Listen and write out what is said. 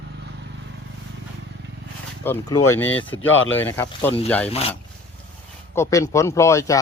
ต้นกล้วยนี้สุดยอดเลยนะครับ ต้นใหญ่มาก ก็เป็นผลพลอยจาก